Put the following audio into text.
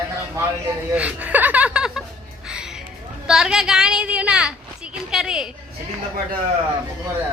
త్వరగా కానీ దీవెన chicken curry. చికెన్తో పాటు ముక్కకూర.